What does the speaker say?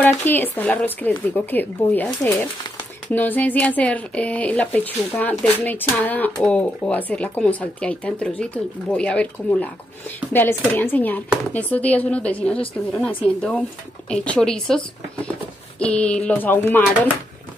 Por aquí está el arroz que les digo que voy a hacer. No sé si hacer la pechuga desmechada o hacerla como salteadita en trocitos. Voy a ver cómo la hago. Vea, les quería enseñar. Estos días unos vecinos estuvieron haciendo chorizos y los ahumaron.